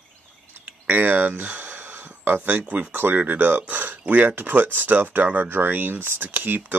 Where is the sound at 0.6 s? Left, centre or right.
Right.